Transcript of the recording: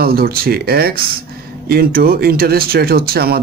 ধরছি, x into interest rate হচ্ছে আমাদের।